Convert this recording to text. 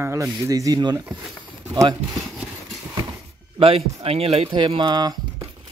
Lần cái dây zin luôn đấy. Rồi. Đây, anh ấy lấy thêm.